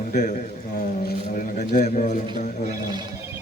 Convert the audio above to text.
ఉంటే ఎవరైనా గంజాయి అమ్మే వాళ్ళు ఉంటే ఎవరైనా.